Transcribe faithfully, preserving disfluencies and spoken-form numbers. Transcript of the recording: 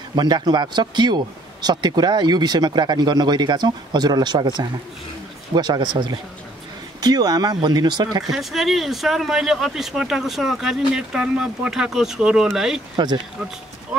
भनिराख्नु भएको छ। के हो सत्य कुरा? यो विषयमा कुराकानी गर्न गइरहेका छौँ। हजुरहरूलाई स्वागत छ आमा। बुवा स्वागत छ हजुरलाई। के हो आमा भनिदिनुहोस् त ठ्याक्कै। खास गरी सर, मैले अफिस पठाएको सहकारी नेक्टरमा पठाएको छोरोलाई हजुर।